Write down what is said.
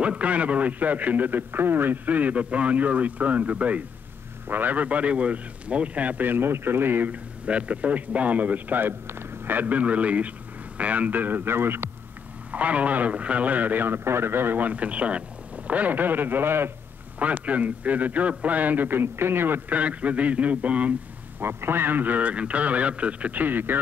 What kind of a reception did the crew receive upon your return to base? Well, everybody was most happy and most relieved that the first bomb of its type had been released, and there was quite a lot of hilarity on the part of everyone concerned. Colonel Tippit, is the last question. Is it your plan to continue attacks with these new bombs? Well, plans are entirely up to Strategic Air